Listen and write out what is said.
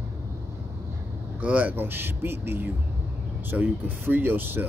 God gonna speak to you so you can free yourself.